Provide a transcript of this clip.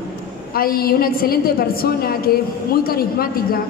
Hay una excelente persona que es muy carismática.